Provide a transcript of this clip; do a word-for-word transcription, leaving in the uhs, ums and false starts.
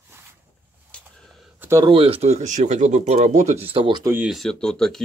Второе, что я с чем хотел бы поработать из того, что есть, это вот такие.